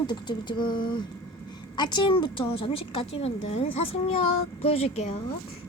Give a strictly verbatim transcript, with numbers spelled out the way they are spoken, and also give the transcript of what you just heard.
두구두구두구. 아침부터 점심까지 만든 사상역 보여줄게요.